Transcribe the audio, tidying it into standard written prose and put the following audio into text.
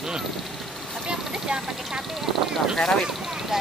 Tapi yang pedes jangan pakai cabai ya. Nggak pakai rawit. Enggak.